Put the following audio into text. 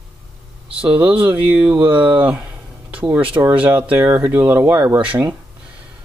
So those of you tool restorers out there who do a lot of wire brushing,